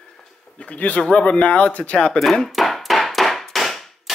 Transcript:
You could use a rubber mallet to tap it in.